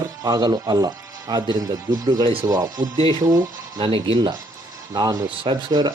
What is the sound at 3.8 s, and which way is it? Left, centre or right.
Speech, right.